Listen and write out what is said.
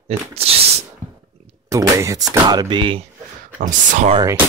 It's just the way it's gotta be. I'm sorry.